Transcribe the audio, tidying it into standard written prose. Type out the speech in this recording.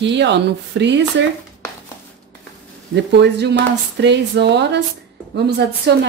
Aqui, ó, no freezer. Depois de umas 3 horas, vamos adicionar.